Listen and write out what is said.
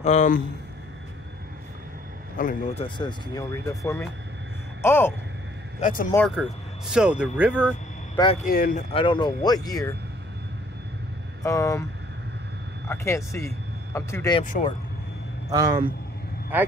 I don't even know what that says. Can y'all read that for me? Oh, that's a marker. So the river back in, I don't know what year. I can't see. I'm too damn short.